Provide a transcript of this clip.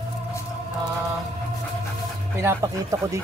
Pinapakita ko dito.